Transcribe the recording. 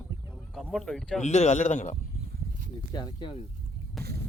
കമ്പുണ്ടോ? ഇടിച്ചാ വലിയൊരു കല്ലെടുത്താൽ കിടാം. ഇടിച്ച് അനക്കിയാൽ മതി.